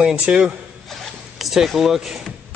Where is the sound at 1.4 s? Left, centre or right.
Centre.